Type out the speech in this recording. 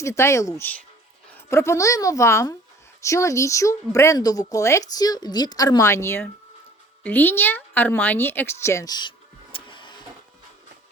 Вітає Луч. Пропонуємо вам чоловічу брендову колекцію від Armani. Лінія Armani Exchange.